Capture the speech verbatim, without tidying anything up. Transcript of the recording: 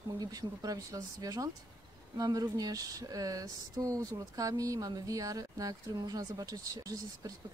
Moglibyśmy poprawić los zwierząt. Mamy również stół z ulotkami, mamy V R, na którym można zobaczyć życie z perspektywy.